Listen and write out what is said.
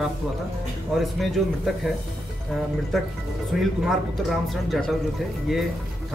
प्राप्त हुआ था और इसमें जो मृतक है, मृतक सुनील कुमार पुत्र रामशरण जाटव जो थे, ये।